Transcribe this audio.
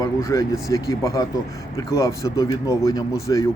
Вооруженець, який багато приклався до відновлення музею.